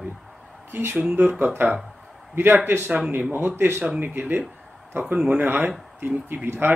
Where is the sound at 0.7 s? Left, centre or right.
Right.